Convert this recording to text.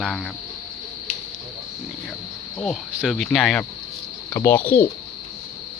ล่างครับ นี่ครับ โอ้ service ง่ายครับ กระบอกคู่